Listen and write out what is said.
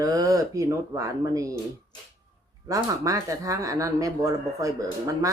ด้อพี่นุชหวานมณี แล้วหักมาแต่ทางอันนั้นแม่บัวเราบ่ค่อยเบิ่งมันมา